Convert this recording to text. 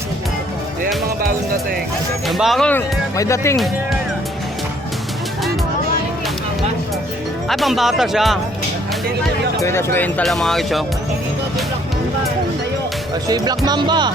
Ayan mga bagong dating. Ang bago, may dating. Ay, pambata siya. 50 lang mga guys, oh. Ah, si Black Mamba.